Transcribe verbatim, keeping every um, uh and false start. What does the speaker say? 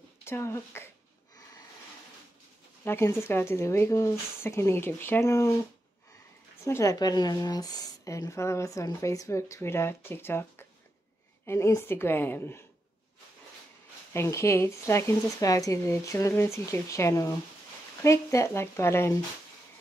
TikTok. Like and subscribe to the Wiggles second YouTube channel. Smash that like button on us and follow us on Facebook, Twitter, TikTok, and Instagram. And kids, like and subscribe to the children's YouTube channel. Click that like button.